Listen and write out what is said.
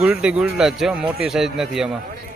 ગુલટી ગુલટા જ છે, મોટી સાઈઝ નથી આમાં.